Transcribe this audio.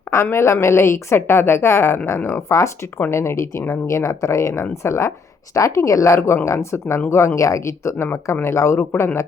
ಆಮೇಲೆ ಆಮೇಲೆ ಈಗ ಸೆಟ್ ಆದಾಗ ನಾನು ಫಾಸ್ಟ್ ಇಟ್ಕೊಂಡೇ ನಡೀತೀನಿ, ನನಗೇನು ಆ ಥರ ಏನು ಅನಿಸಲ್ಲ. ಸ್ಟಾರ್ಟಿಂಗ್ ಎಲ್ಲರಿಗೂ ಹಂಗೆ ಅನ್ಸುತ್ತೆ, ನನಗೂ ಹಂಗೆ ಆಗಿತ್ತು. ನಮ್ಮ ಅಕ್ಕ ಮನೇಲಿ ಅವರು ಕೂಡ.